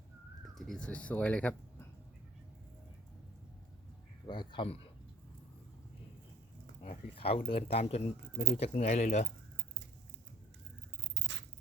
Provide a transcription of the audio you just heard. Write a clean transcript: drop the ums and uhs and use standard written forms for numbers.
เจดีย์สวยๆเลยครับ ว่าคำ พี่ขาวเดินตามจนไม่รู้จักเหนื่อยเลยเหรอ